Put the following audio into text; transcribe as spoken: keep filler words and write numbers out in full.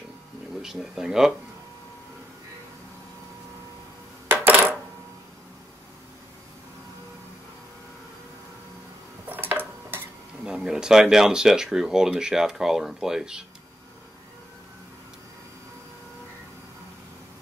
You loosen that thing up. And I'm going to tighten down the set screw holding the shaft collar in place.